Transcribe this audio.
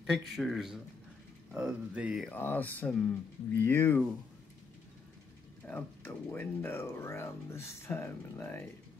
Pictures of the awesome view out the window around this time of night.